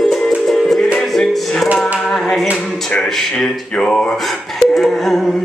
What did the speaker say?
It isn't time to shit your pants.